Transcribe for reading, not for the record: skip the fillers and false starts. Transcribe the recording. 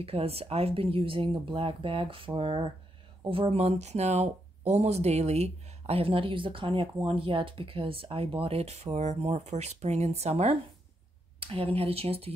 Because I've been using the black bag for over a month now, almost daily. I have not used the cognac one yet because I bought it for more for spring and summer. I haven't had a chance to